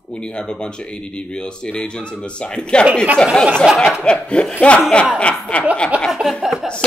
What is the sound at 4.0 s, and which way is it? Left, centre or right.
Speech, left.